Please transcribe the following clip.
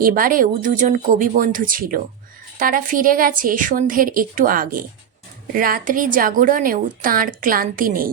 এবারেও দুজন কবি বন্ধু ছিল, তারা ফিরে গেছে সন্ধ্যের একটু আগে। রাত্রি জাগরণেও তাঁর ক্লান্তি নেই।